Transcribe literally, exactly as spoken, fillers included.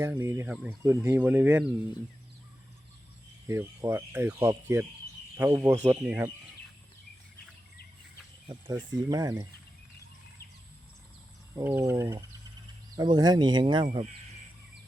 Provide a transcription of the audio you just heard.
อย่างนี้นี่ครับนี่พื้นที่บริเวณ เขตขอบไอ้ขอบเขตพระอุโบสถนี่ครับ พัทธสีมานี่ โอ้ มาเบิ่งทางนี้แห่งงามครับ